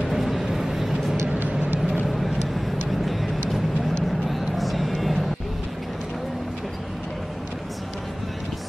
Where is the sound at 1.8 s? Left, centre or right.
Right.